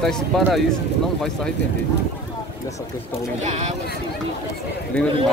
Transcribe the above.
Esse paraíso não vai se arrepender dessa coisa tão linda. Linda demais.